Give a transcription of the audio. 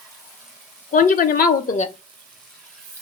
கொஞ்சம் கொஞ்சமாக ஊற்றுங்க.